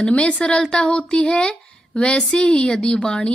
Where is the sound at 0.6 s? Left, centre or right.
Centre.